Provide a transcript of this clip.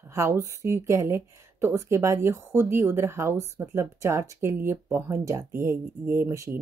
House ही कह लें, तो उसके बाद ये खुद ही उधर हाउस मतलब चार्ज के लिए पहुंच जाती है ये मशीन।